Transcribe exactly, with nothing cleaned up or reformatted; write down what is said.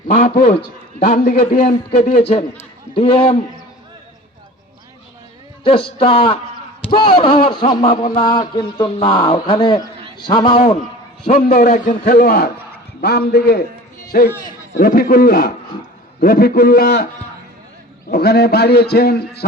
মাহফুজ ডান দিকে ডিএম কে দিয়েছেন, ডিএম চেষ্টা, গোল হওয়ার সম্ভাবনা কিন্তু না। ওখানে সামাউন সুন্দর একজন খেলোয়াড়, বাম দিকে সেই রফিকুল্লাহ, রফিকুল্লাহ ওখানে বাড়িয়েছেন।